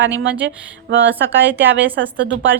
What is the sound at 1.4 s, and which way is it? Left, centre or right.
Speech, centre.